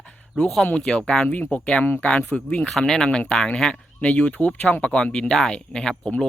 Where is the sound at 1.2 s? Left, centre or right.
Left.